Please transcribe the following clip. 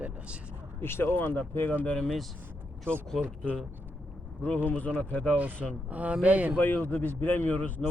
İşte o anda Peygamberimiz çok korktu. Ruhumuz ona feda olsun. Amin. Belki bayıldı, biz bilemiyoruz. Ne